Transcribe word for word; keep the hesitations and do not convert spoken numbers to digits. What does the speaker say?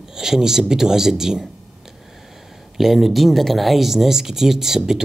عشان يثبتوا هذا الدين، لأنه الدين ده كان عايز ناس كتير تثبته.